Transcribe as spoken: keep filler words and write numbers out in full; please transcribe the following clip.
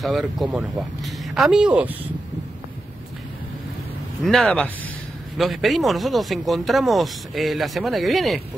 A ver cómo nos va. Amigos, nada más. Nos despedimos, nosotros nos encontramos eh, la semana que viene.